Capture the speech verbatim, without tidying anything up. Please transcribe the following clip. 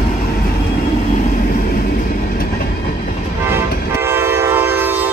(no speech)